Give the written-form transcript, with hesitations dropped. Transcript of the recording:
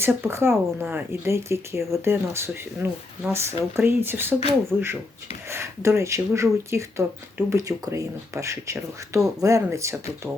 Ця пиха, вона іде тільки, веде нас, ну, нас, українці, все одно виживуть. До речі, виживуть ті, хто любить Україну в першу чергу, хто вернеться додому.